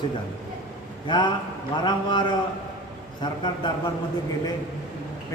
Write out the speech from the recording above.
झाले. ह्या वारंवार सरकार दरबारमध्ये गेले.